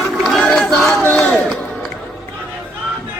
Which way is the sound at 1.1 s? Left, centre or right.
Centre.